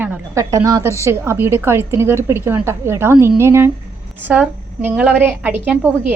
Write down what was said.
ആണല്ലോ. പെട്ടെന്ന് ആദർശ് അബിയുടെ കഴുത്തിന് കയറി പിടിക്കുവേണ്ട. എടാ നിന്നെ ഞാൻ. സാർ, നിങ്ങളവരെ അടിക്കാൻ പോവുകയാണ്.